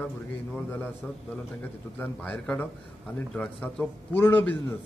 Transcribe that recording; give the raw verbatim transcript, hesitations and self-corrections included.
भुरगे इनवॉल्व जाला आसत जाल्यार तांकां तितूंतल्यान भायर काडप आनी ड्रग्साचो पूर्ण बिजनस.